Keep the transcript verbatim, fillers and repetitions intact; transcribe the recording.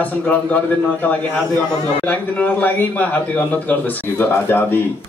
आसन ग्रहण गरिदिनका लागि हार्दिक अनुरोध गर्दछु। राखिदिनका लागि म हार्दिक अनुरोध गर्दछु। आजादी।